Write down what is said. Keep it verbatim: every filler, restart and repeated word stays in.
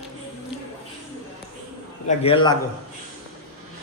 એટલે ઘેર લાગો.